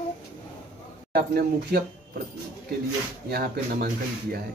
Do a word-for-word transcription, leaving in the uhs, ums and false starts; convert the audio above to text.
आपने मुखिया के लिए यहाँ पे नामांकन किया है।